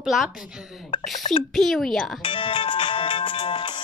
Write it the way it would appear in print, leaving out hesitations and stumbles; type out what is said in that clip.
Roblox Xperia.